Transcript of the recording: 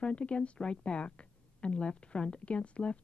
Front against right back and left front against left.